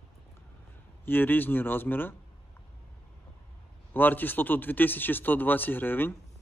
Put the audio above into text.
Є різні розміри. Вартість лоту 2120 гривень.